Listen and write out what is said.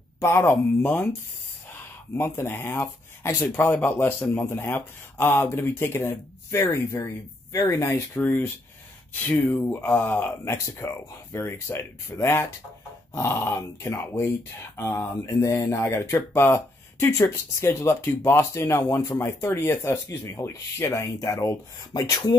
About a month, month and a half. Actually, probably about less than a month and a half. I'm going to be taking a very, very, very nice cruise to Mexico. Very excited for that. Cannot wait. And then I got a trip, two trips scheduled up to Boston. One for my 30th, excuse me, holy shit, I ain't that old. My